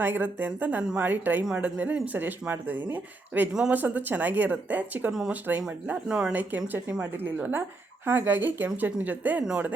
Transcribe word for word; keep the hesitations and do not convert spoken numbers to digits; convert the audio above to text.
ಚೆನ್ನಾಗಿರುತ್ತೆ ಅಂತ ನಾನು ಮಾಡಿ ಟ್ರೈ ಮಾಡಿದ್ಮೇಲೆ ನಿಮ್ಗೆ ಸಜೆಸ್ಟ್ ಮಾಡ್ತಾಯಿದ್ದೀನಿ. ವೆಜ್ ಮೋಮೋಸ್ ಅಂತೂ ಚೆನ್ನಾಗೇ ಇರುತ್ತೆ, ಚಿಕನ್ ಮೋಮೋಸ್ ಟ್ರೈ ಮಾಡಿಲ್ಲ. ನೋಡೋಣ, ಕೆಂಪು ಚಟ್ನಿ ಮಾಡಿರಲಿಲ್ವಲ್ಲ, ಹಾಗಾಗಿ ಕೆಂಪು ಚಟ್ನಿ ಜೊತೆ ನೋಡಿದೆ.